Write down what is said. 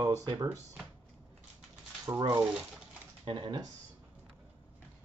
Sabres. Perreault and Ennis.